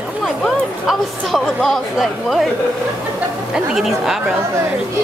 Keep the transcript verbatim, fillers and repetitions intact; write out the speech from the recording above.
I'm like, what? I was so lost. Like, what? I need to get these eyebrows done.